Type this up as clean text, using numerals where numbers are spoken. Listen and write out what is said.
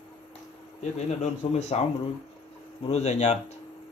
Tiếp đến là đơn số 16, một đôi giày Nhật.